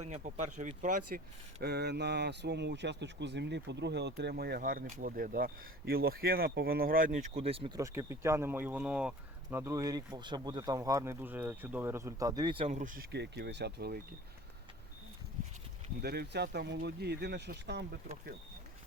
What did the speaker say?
По-перше, від праці на своєму участочку землі, по-друге, отримує гарні плоди. Да? І лохина по виноградничку десь ми трошки підтягнемо, і воно на другий рік ще буде там гарний, дуже чудовий результат. Дивіться, он грушечки, які висять великі. Деревцята молоді, єдине, що штамби трохи.